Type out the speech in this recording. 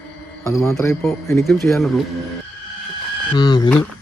അത് മാത്രമേ ഇപ്പോൾ എനിക്കും ചെയ്യാനുള്ളൂ. ഇത്.